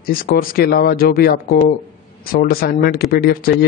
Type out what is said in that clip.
इस कोर्स के अलावा जो भी आपको सोल्ड असाइनमेंट की PDF चाहिए।